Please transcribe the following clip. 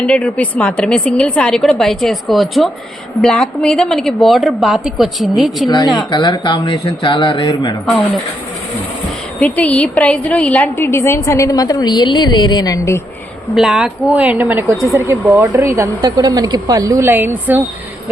₹100 మాత్రమే. Single sorry కూడా by చేసుకోవచ్చు. బ్లాక్ మీద మనకి బార్డర్ బాతిక్ వచ్చింది చిన్న. కలర్ కాంబినేషన్ చాలా రేర్ మేడం. అవును, విత్ ఈ ప్రైస్ లో ఇలాంటి డిజైన్స్ అనేది మాత్రం రియల్లీ రేరేనండి. బ్లాక్ అండ్ మనకి వచ్చేసరికి బార్డర్, ఇదంతా కూడా మనకి పళ్ళు లైన్స్.